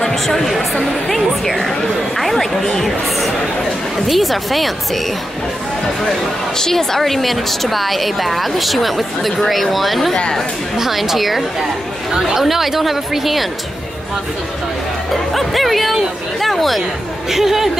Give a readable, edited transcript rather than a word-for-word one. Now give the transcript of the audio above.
Let me show you some of the things here. I like these. These are fancy. She has already managed to buy a bag. She went with the gray one behind here. Oh no, I don't have a free hand. Oh, there we go. That one.